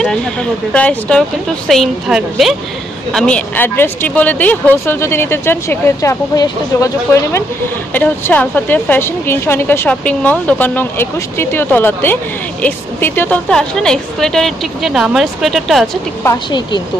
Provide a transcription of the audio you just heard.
প্রাইসটাও কিন্তু সেম থাকবে। আমি অ্যাড্রেসটি বলে দিই, হোলসেল যদি নিতে চান সেক্ষেত্রে আপু ভাইয়ের সাথে যোগাযোগ করে নেবেন। এটা হচ্ছে আলফাতিয়া fashion, green Sonika shopping mall, দোকান নং 21, তৃতীয় তলাতে। তৃতীয় তলাতে আসলে না এক্সকেলেটারের ঠিক যে নামার এসকেলেটারটা আছে ঠিক পাশেই কিন্তু।